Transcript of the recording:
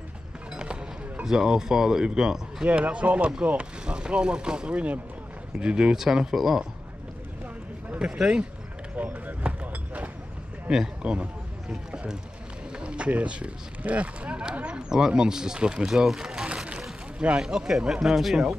Is that all four that you've got? Yeah, that's all I've got. That's all I've got. They're in here. Would you do a tenner for that? 15? Yeah, go on then. Cheers. Cheers. Yeah. I like monster stuff myself. Right, okay, mate. Thanks for your help.